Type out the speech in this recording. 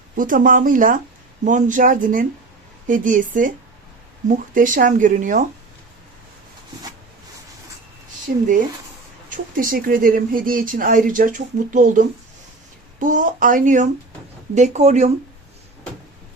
Bu tamamıyla Monjardin'in hediyesi. Muhteşem görünüyor. Şimdi çok teşekkür ederim hediye için, ayrıca çok mutlu oldum. Bu Aeonium Decorium.